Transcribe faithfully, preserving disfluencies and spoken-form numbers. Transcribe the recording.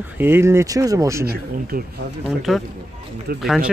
Yil nechi o'zi mashina? O'n to'rt. O'n to'rt. Qancha?